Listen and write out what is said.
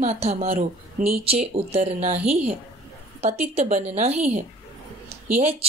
माथा मारो, नीचे उतरना ही है, पतित बनना ही है। यह।